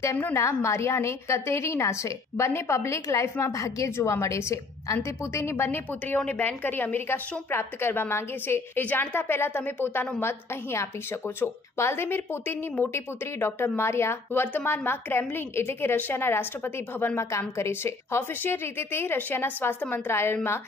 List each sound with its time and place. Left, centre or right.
0.0 s a woman's voice: left
5.9 s a woman's voice: centre